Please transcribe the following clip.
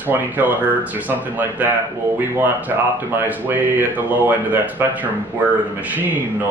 20 kilohertz or something like that. Well, we want to optimize way at the low end of that spectrum where the machine